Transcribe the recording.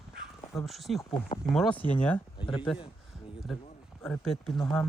Добре, що сніг впав. І мороз є, ні? Репет, репет під ногами.